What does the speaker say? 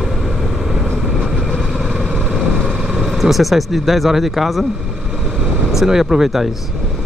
Se você saísse de 10 horas de casa, você não ia aproveitar isso.